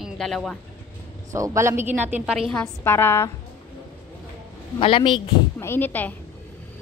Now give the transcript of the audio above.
Yung dalawa. So, palamigin natin parehas para malamig. Mainit eh.